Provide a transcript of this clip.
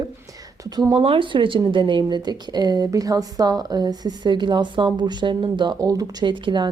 Tutulmalar sürecini deneyimledik. Bilhassa siz sevgili aslan burçlarının da oldukça etkilendiği.